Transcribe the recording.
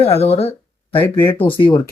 அது ஒரு type A to C ஒரு.